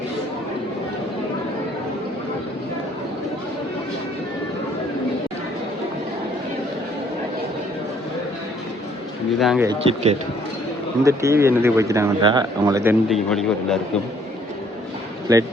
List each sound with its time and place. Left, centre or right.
9.4 s speech: centre
9.6 s speech: right
11.0 s speech: centre
15.3 s speech: centre